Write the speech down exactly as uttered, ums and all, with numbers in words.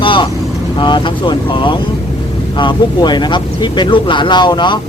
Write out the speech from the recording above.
ก็ ทางส่วนของ ผู้ป่วยนะครับที่เป็นลูกหลานเราเนาะ